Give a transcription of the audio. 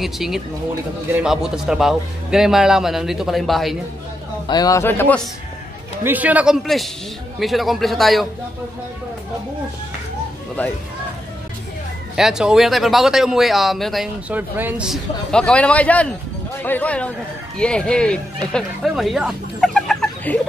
Singit-singit, mahuli kami. Hindi na maabutan sa trabaho. Hindi na malalaman, nandito pala yung bahay niya. Ay mga kasword, tapos. Mission accomplished. Mission accomplished na tayo. Bye-bye. Ayan, so uwi na tayo. Pero bago tayo umuwi, meron tayong sword friends. Oh, kaway naman kayo dyan! Kaway, kaway. Yeah! Ay, mahiya.